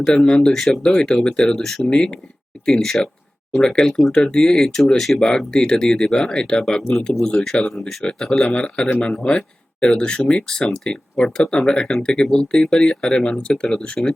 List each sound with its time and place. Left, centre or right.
0.0 s speech: centre
1.9 s speech: centre
8.3 s speech: left